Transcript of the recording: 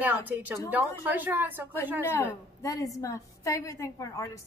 Out to each of them. Don't close your eyes, don't close your eyes. No, that is my favorite thing for an artist.